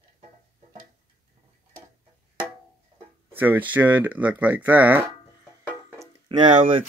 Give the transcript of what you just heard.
So it should look like that. Now let's